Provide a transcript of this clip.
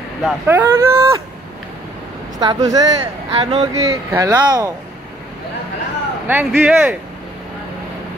Lah, aduh. Statusnya anu iki galau. Neng ndi e?